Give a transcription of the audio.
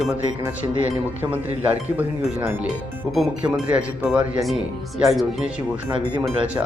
मुख्यमंत्री एकनाथ शिंदे यांनी मुख्यमंत्री लाडकी बहीण योजना आणली आहे. उपमुख्यमंत्री अजित पवार यांनी या योजनेची घोषणा विधिमंडळाच्या.